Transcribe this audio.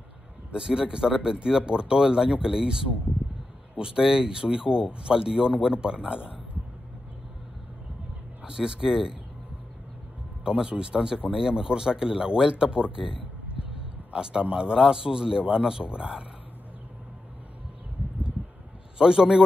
Decirle que está arrepentida por todo el daño que le hizo usted y su hijo faldillón, bueno para nada. Así es que tome su distancia con ella, mejor sáquele la vuelta porque hasta madrazos le van a sobrar. Soy su amigo.